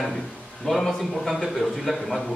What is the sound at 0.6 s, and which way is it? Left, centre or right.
Speech, centre.